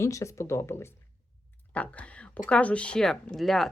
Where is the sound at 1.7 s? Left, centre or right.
Left.